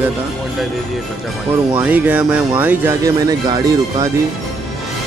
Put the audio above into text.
था। घंटा दे दिए खर्चा पानी। और वहीं गया मैं, वहीं जाके मैंने गाड़ी रुका दी।